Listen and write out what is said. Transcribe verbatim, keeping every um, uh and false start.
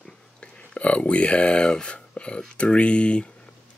Uh, we have uh, three.